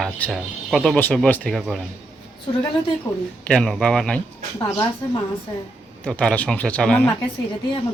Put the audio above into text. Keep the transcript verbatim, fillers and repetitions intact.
আচ্ছা, কত বছর বয়স থেকে করেন? ছোটবেলাতেই করি। কেন, বাবা নাই? বাবা আছে, মা আছে। তো তারা সংসার চালায় না? আমার মাকে ছেড়ে দিয়ে আমার।